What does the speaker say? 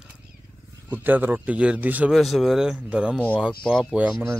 कुत्ते तो रोटी गेर दी सवेरे सवेरे, धर्म होया पाप होया मन्ने।